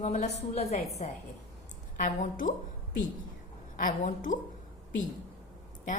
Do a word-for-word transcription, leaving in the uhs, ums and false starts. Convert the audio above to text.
मला सूला जायचं आहे. I want to pee. I want to pee.